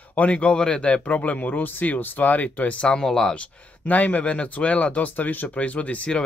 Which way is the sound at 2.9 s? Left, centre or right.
Centre.